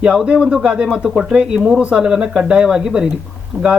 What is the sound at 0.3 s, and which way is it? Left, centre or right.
Speech, centre.